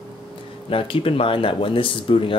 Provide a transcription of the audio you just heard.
Now keep in mind that when this is booting up,